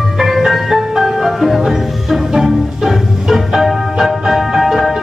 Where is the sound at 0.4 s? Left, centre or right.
Centre.